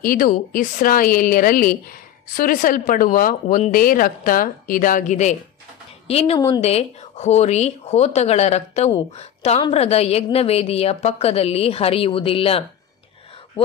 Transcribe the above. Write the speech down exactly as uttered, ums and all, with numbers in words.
ಇದು ಇಸ್ರಾಯೇಲ್ಯರಲ್ಲಿ ಸುರಿಸಲ್ಪಡುವ ಒಂದೇ ರಕ್ತ ಇದಾಗಿದೆ. ಇನ್ನು ಮುಂದೆ ಹೋರಿ ಹೋತಗಳ ರಕ್ತವು ತಾಮ್ರದ ಯಜ್ಞವೇದಿಯ ಪಕ್ಕದಲ್ಲಿ ಹರಿಯುವುದಿಲ್ಲ.